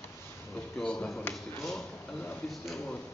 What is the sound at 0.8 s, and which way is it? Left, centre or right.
Speech, centre.